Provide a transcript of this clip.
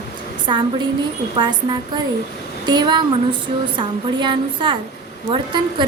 સાંભળીને ઉપાસના કરે તેવા મનુષ્યો સાંભળ્યાનુસાર વર્તન કરે.